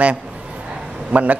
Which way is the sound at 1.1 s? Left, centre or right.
Right.